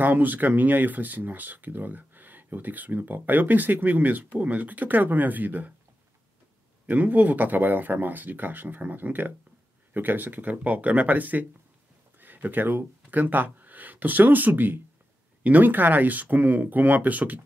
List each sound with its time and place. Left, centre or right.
0.0 s speech: right
6.9 s speech: right